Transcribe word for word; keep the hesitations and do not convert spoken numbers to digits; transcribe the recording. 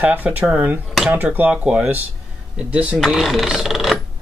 Half a turn counterclockwise, it disengages.